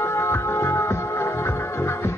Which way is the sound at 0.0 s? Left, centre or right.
Left.